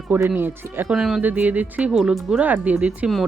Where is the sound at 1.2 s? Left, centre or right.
Right.